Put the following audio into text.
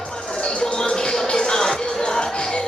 이것만 기억해. I'm ill.